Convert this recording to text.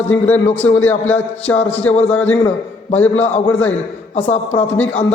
जिंकणे, लोकसभेमध्ये आपल्या 400च्या वर जागा जिंकणं भाजपला अवघड जाईल असा प्राथमिक अंदाज.